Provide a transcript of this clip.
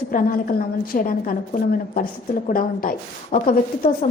ప్రణాళికలను అమలు చేయడానికి అనుకూలమైన పరిస్థితులు కూడా ఉంటాయి. ఒక వ్యక్తితో.